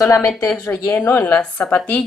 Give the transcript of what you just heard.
Solamente es relleno en las zapatillas.